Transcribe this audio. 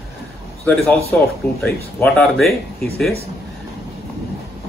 So that is also of two types. What are they? He says,